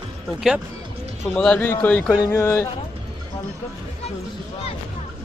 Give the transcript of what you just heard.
Au cup? Faut demander à lui, il connaît mieux.